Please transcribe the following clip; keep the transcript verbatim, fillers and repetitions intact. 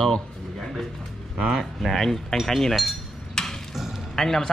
Đâu? Đấy, này anh anh Khánh nhìn này. Anh làm sao?